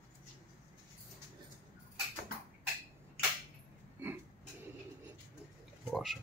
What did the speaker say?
Bože.